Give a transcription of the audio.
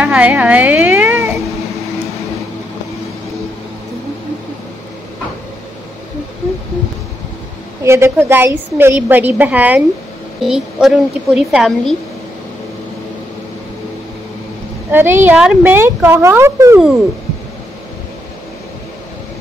हाय हाय। ये देखो गाइस, मेरी बड़ी बहन और उनकी पूरी फैमिली। अरे यार, मैं कहाँ हूँ?